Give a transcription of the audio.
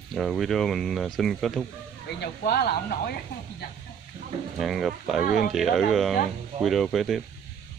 Rồi video mình xin kết thúc. Bị nhục quá là không nổi. Hẹn gặp lại quý anh chị ở video kế tiếp.